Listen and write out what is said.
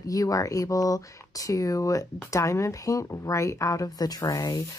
You are able to diamond paint right out of the tray.